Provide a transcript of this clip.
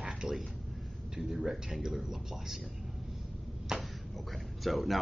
Exactly to the rectangular Laplacian. Okay, so now.